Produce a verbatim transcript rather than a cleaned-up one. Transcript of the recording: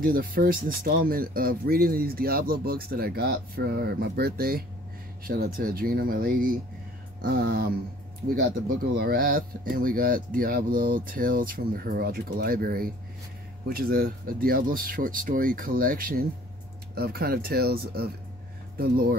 Do the first installment of reading these Diablo books that I got for my birthday. Shout out to Adrena, my lady. Um, we got the Book of Larath, and we got Diablo Tales from the Heraldical Library, which is a, a Diablo short story collection of kind of tales of the lore.